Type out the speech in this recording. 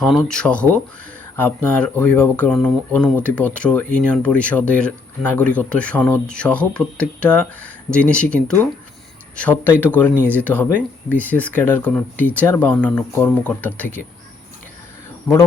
সনদ সহ আপনার অভিভাবকের অনুমতিপত্র, ইউনিয়ন পরিষদের নাগরিকত্ব সনদ সহ প্রত্যেকটা জিনিসই কিন্তু সত্যায়িত করে নিয়ে যেতে হবে বিসিএস ক্যাডার কোনো টিচার বা অন্যান্য কর্মকর্তার থেকে। মোটামুটি।